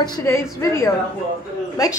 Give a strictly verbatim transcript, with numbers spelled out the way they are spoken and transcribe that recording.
Today's video. Make